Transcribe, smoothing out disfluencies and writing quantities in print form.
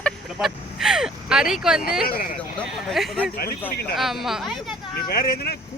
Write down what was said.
அரிக்கு வந்து ஆமா. நீ வேற எதுனா.